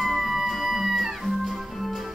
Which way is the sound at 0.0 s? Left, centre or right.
Centre.